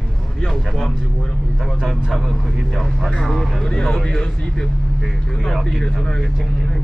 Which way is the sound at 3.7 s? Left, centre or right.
Centre.